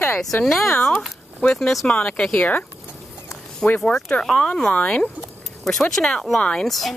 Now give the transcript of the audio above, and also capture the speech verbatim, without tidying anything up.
Okay, so now with Miss Monica here, we've worked her online. We're switching out lines.